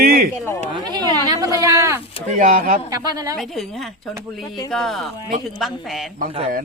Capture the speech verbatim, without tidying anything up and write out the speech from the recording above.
ไม่ที่อยู่ไหนนะพัทยา พัทยาครับ กลับบ้านได้แล้ว ไม่ถึงค่ะชลบุรีก็ไม่ถึงบางแสน บางแสน